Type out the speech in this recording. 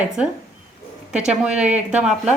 त्याच्यामुळे एकदम आपला.